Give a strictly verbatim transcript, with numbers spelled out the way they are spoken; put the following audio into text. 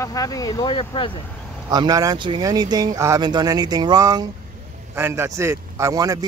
Having a lawyer present. I'm not answering anything. I haven't done anything wrong. And that's it. I want to be.